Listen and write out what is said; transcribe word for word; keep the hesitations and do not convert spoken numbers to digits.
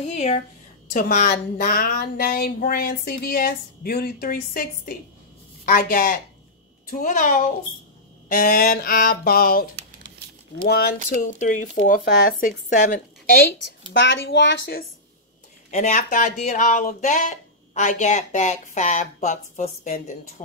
Here to my non-name brand C V S Beauty three sixty. I got two of those, and I bought one, two, three, four, five, six, seven, eight body washes. And after I did all of that, I got back five bucks for spending twenty.